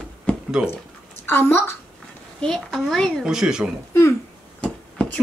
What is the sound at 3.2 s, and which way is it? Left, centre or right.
Speech, centre.